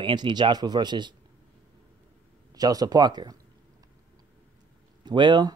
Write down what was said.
Anthony Joshua versus Joseph Parker. Well,